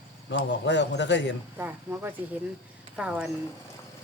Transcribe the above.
น้องบอกว่าผมจะเคยเห็น จ้ะหมอก็สิเห็นฝ้าวอัน